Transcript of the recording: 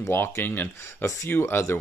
Walking, and a few other